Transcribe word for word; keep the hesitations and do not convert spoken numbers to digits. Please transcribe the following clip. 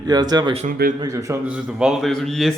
Ya Can, bak şunu belirtmek istiyorum. Şu an üzüldüm. Vallahi üzüldüm. Yes.